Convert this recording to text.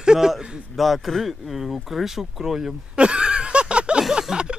Да, крышу кроем.